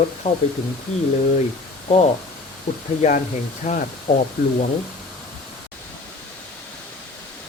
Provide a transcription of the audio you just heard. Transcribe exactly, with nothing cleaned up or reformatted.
รถเข้าไปถึงที่เลย ก็อุทยานแห่งชาติออบหลวง